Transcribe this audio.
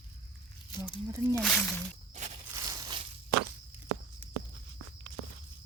ดอกมันบ่ทันใหญ่ปานใด